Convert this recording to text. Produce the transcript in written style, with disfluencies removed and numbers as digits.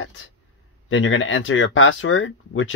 Then you're going to enter your password, which